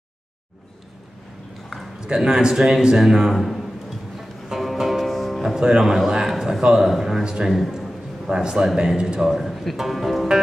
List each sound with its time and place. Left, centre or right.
2.1 s a man's voice: centre
3.3 s a man's voice: centre
4.6 s music: centre
5.8 s a man's voice: centre
7.2 s a man's voice: centre